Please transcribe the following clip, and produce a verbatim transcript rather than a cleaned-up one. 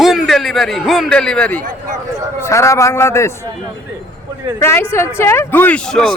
Home delivery, home delivery সারা Bangladesh. Price হচ্ছে দুইশো।